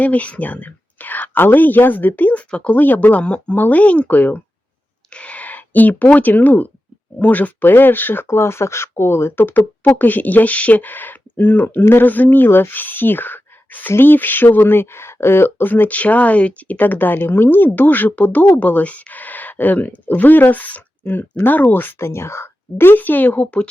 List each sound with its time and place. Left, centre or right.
0.0 s speech: left
23.0 s speech: left